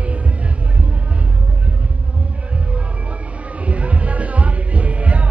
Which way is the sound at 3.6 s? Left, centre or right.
Right.